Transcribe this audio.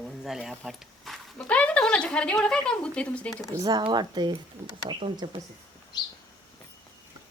ऊन झाले अफाट. मग काय जातं उन्हाच्या खाली एवढं काय काम गुतलंय तुमचं त्यांच्या? जा वाटतंय बसा तुमच्या पशी.